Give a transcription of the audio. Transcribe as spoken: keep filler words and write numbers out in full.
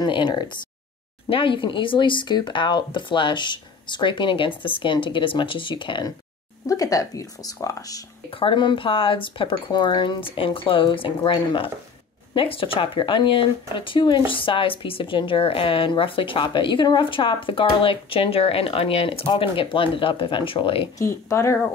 And the innards. Now you can easily scoop out the flesh, scraping against the skin to get as much as you can. Look at that beautiful squash. Cardamom pods, peppercorns, and cloves, and grind them up. Next, you'll chop your onion, cut a two inch size piece of ginger and roughly chop it. You can rough chop the garlic, ginger, and onion. It's all gonna get blended up eventually. Heat butter.